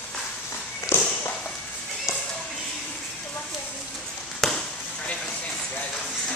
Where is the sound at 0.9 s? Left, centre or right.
Left.